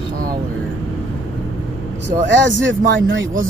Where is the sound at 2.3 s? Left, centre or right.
Right.